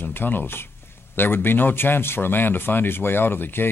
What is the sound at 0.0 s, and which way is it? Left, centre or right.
Speech, left.